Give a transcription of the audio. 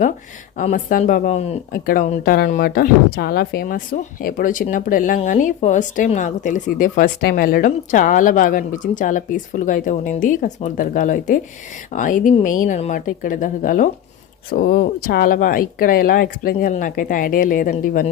మస్తాన్ బాబా ఇక్కడ ఉంటారనమాట. చాలా ఫేమస్. ఎప్పుడో చిన్నప్పుడు వెళ్ళాం కానీ ఫస్ట్ టైం నాకు తెలిసి ఇదే ఫస్ట్ టైం వెళ్ళడం. చాలా బాగా అనిపించింది, చాలా పీస్ఫుల్గా అయితే ఉన్నింది కసుమూరు దర్గాలో అయితే. ఇది మెయిన్ అనమాట ఇక్కడ దర్గాలో. సో చాలా బాగా ఇక్కడ ఎలా ఎక్స్ప్లెయిన్ చేయాలో నాకైతే ఐడియా లేదండి ఇవన్నీ.